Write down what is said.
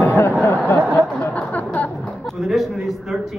With addition to these 13